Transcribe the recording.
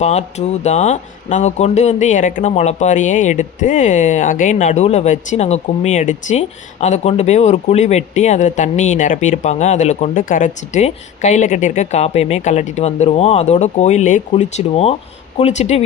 Part 2 தான். நாங்கள் கொண்டு வந்து இறக்குன முளைப்பாரியை எடுத்து அகைன் நடுவில் வச்சு நாங்கள் கும்மி அடித்து அதை கொண்டு போய் ஒரு குழி வெட்டி அதில் தண்ணி நிரப்பியிருப்பாங்க. அதில் கொண்டு கரைச்சிட்டு கையில் கட்டியிருக்க காப்பையுமே கழட்டிட்டு வந்துடுவோம். அதோட கோயிலே குளிச்சிடுவோம். குளிச்சுட்டு.